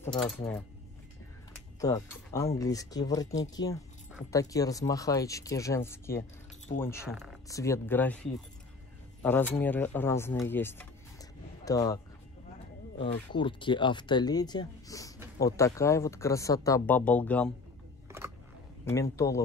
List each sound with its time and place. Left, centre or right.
0.0 s speech: centre
1.8 s speech: centre
19.1 s speech: centre